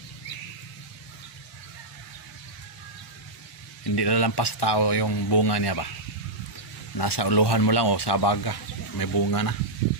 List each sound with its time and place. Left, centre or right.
3.9 s speech: left
7.0 s speech: left